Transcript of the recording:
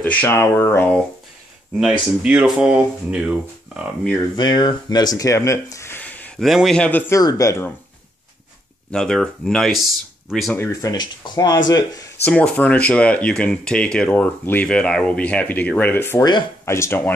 The shower, all nice and beautiful. New mirror there, medicine cabinet. Then we have the third bedroom. Another nice, recently refinished closet. Some more furniture that you can take it or leave it. I will be happy to get rid of it for you. I just don't want